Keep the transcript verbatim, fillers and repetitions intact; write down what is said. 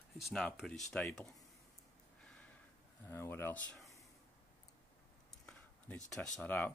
It's now pretty stable. Uh, what else? I need to test that out.